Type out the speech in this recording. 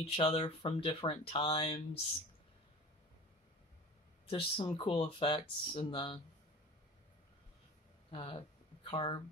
Each other from different times. There's some cool effects in the car.